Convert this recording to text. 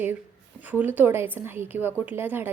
फूल तोडायचं नाही किंवा कुठल्या झाडा.